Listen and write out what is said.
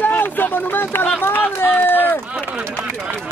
¡Aplauso, monumento a la madre!